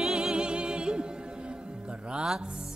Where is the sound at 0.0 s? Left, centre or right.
Centre.